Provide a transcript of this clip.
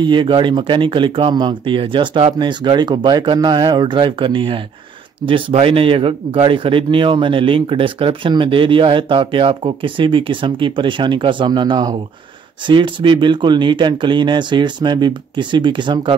ये गाड़ी मैकेनिकली काम मांगती है। जस्ट आपने इस गाड़ी को बाय करना है और ड्राइव करनी है। जिस भाई ने ये गाड़ी ख़रीदनी हो, मैंने लिंक डिस्क्रिप्शन में दे दिया है ताकि आपको किसी भी किस्म की परेशानी का सामना ना हो। सीट्स भी बिल्कुल neat and clean है। सीट्स में भी किसी भी किस्म का।